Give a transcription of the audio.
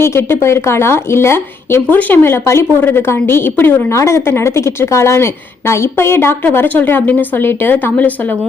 கெட்டு போயிருக்காளா, இல்ல என் புருஷன் மேல பழி போடுறதுக்காண்டி இப்படி ஒரு நாடகத்தை நடத்திக்கிட்டு இருக்காளான்னு நான் இப்பயே டாக்டர் வர சொல்றேன் அப்படின்னு சொல்லிட்டு தமிழ் சொல்லவும்.